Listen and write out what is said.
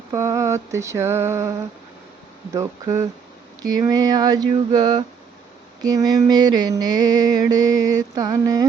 پاتشاہ۔ دکھ کیویں آجو گا، کیویں میرے نیڑے؟ دھن۔